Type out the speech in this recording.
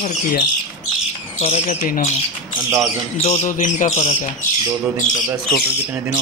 फर्क किया, फर्क है तीनों में। अंदाजन? 2-2 दिन का फर्क है। 2-2 दिन का। बस टोटल कितने दिन?